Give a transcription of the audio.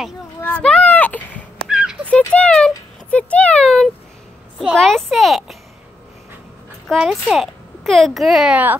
Spot! Sit down. Sit down. You gotta sit. Gotta sit. Good girl.